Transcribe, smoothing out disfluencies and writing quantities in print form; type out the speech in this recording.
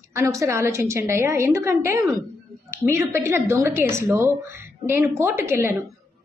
అని ఒకసారి ఆలోచించండి అయ్యా. ఎందుకంటే మీరు పెట్టిన దొంగ కేసులో నేను కోర్టుకు వెళ్ళాను.